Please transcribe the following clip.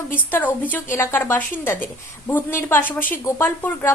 বিস্তর অভিযোগ এলাকার বাসিন্দাদের। ভূতনির পাশাপাশি গোপালপুর গ্রাম।